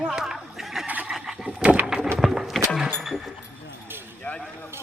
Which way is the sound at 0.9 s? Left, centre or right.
Right.